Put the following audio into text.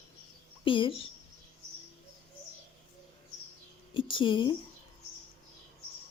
1, 2,